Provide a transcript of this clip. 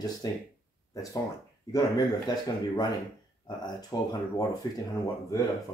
Just think that's fine. You've got to remember, if that's going to be running a 1200 watt or 1500 watt inverter from